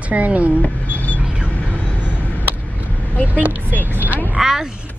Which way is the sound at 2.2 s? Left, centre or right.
Left.